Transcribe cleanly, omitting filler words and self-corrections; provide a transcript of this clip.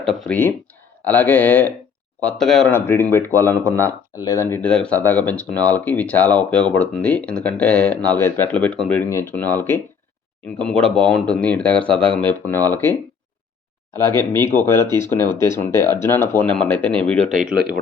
Free. అలాగే కొత్తగా ఎవరైనా బ్రీడింగ్ పెట్టుకోవాలనుకున్నా, లేదంటే ఇంటి దగ్గర సరదాగా పెంచుకునే వాళ్ళకి ఇవి చాలా ఉపయోగపడుతుంది. ఎందుకంటే 4-5 పెట్టలు పెట్టుకుని బ్రీడింగ్ చేయించుకునే వాళ్ళకి ఇన్కమ్ కూడా బాగుంటుంది, ఇంటి దగ్గర సరదాగా మేపుకునే వాళ్ళకి. అలాగే మీకు ఒకవేళ తీసుకునే ఉద్దేశం ఉంటే అర్జున్ అన్న ఫోన్ నెంబర్ని అయితే నేను వీడియో టైటిల్లో ఇవ్వడం.